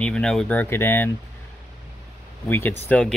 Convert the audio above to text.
Even though we broke it in, we could still get